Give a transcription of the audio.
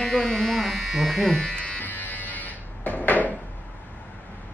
Can't go anymore. Okay.